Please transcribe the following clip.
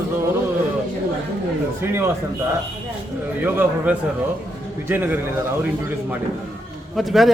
ಅವರು ಶ್ರೀನಿವಾಸ್ ಅಂತ ಯೋಗ ಪ್ರೊಫೆಸರು ವಿಜಯನಗರಲ್ಲಿದ್ದಾರೆ, ಅವರು ಇಂಟ್ರೊಡ್ಯೂಸ್ ಮಾಡಿದ್ರು. ಮತ್ತು ಬೇರೆ.